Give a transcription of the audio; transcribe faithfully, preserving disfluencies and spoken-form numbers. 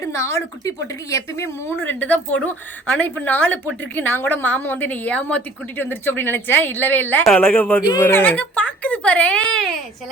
நாலு குட்டி போட்டிருக்கு. எப்பயுமே மூணு ரெண்டு தான் போடும். ஆனா இப்ப நாலு போட்டிருக்கு. நான் கூட மாமா வந்து என்னை ஏமாத்தி கூட்டிட்டு வந்துருச்சு அப்படின்னு நினைச்சேன். இல்லவே இல்ல. அழகா பாக்குது பாரு. அழகா பாக்குது பாரு.